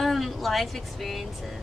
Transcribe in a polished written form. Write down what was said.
Life experiences.